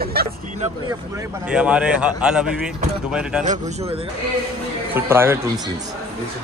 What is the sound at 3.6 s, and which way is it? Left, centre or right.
Speech, centre.